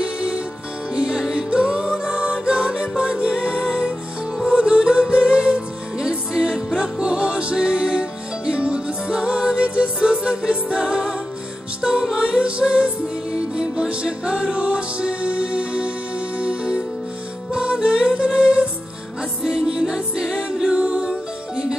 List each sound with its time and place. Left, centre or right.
0.0 s music: centre